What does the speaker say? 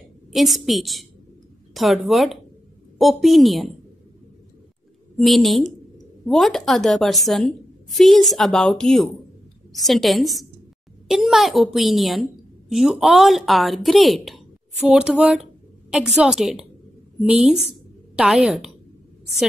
in speech. Third word, opinion, meaning what other person feels about you. Sentence: in my opinion, you all are great. Fourth word, exhausted, means tired.